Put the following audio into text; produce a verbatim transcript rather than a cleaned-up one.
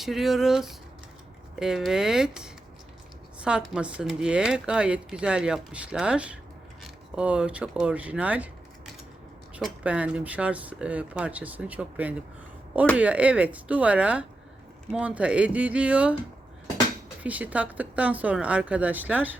Geçiriyoruz. Evet. Sarkmasın diye gayet güzel yapmışlar. O çok orijinal. Çok beğendim. Şarj e, parçasını çok beğendim. Oraya, evet, duvara monta ediliyor. Fişi taktıktan sonra arkadaşlar.